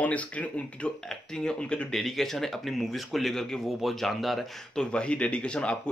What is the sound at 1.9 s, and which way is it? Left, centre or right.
Speech, centre.